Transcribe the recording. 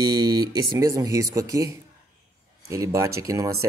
E esse mesmo risco aqui, ele bate aqui numa